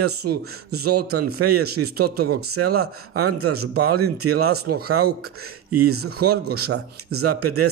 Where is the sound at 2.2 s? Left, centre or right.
Right.